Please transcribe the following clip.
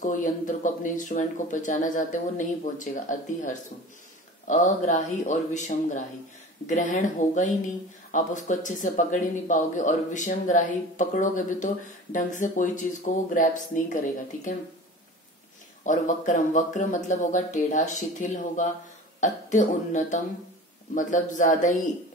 को, यंत्र को, अपने इंस्ट्रूमेंट को पहुंचाना चाहते हैं वो नहीं पहुंचेगा। अति हर्षु। अग्राही और विषमग्राही, ग्रहण होगा ही नहीं, आप उसको अच्छे से पकड़ ही नहीं पाओगे। और विषमग्राही पकड़ोगे भी तो ढंग से कोई चीज को वो ग्रैप्स नहीं करेगा, ठीक है। और वक्रम, वक्र मतलब होगा टेढ़ा, शिथिल होगा। अत्य उन्नतम मतलब ज्यादा ही।